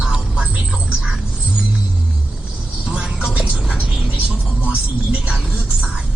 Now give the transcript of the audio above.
เรามันไม่ตรงกัน มันก็เป็นจุดหักเหในช่วงของม.4 ในการเลือกสาย